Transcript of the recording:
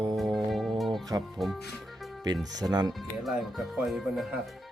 ครับผม เป็นสนั่น แก่ไล่มันก็ค่อยมันหัก